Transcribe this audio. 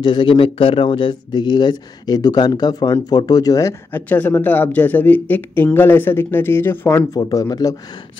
जैसे कि मैं कर रहा हूँ। जैसे देखिए गाइस, ये दुकान का फ्रंट फोटो जो है अच्छा से, मतलब आप जैसे भी एक एंगल ऐसा दिखना चाहिए जो फ्रंट फोटो है, मतलब।